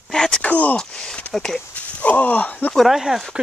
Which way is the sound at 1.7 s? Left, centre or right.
Left.